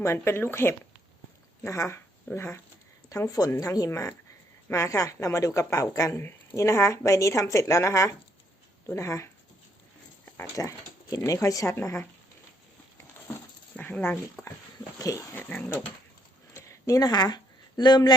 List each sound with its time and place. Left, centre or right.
0.0 s speech: left
3.1 s a woman's voice: left
3.8 s a woman's voice: left
10.5 s a woman's voice: left
11.7 s speech: left
13.7 s speech: left
14.4 s speech: left
14.9 s dog: left
15.4 s speech: left
16.6 s a sound: left
17.1 s speech: left